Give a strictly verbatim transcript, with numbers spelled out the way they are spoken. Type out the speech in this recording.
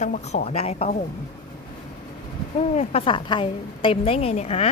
ต้องมาขอได้ผ้าห่ม เออภาษาไทยเต็มได้ไงเนี่ยฮะ